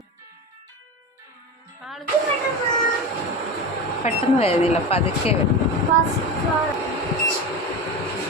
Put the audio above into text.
പെട്ടെന്ന് വരുന്നില്ല, പതുക്കെ വരുന്നു.